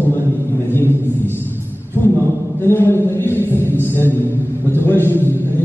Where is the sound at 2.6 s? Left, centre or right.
Left.